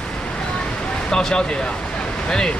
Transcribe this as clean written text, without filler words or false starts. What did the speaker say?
到小姐啊，美女。